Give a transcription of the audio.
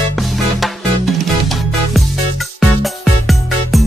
(no speech)